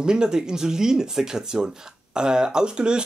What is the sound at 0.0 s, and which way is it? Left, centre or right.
Speech, centre.